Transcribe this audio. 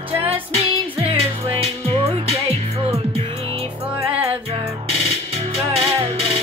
Just means there's way more cake for me forever, forever.